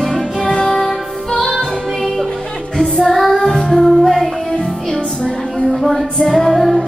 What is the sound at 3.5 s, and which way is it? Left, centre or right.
Music, centre.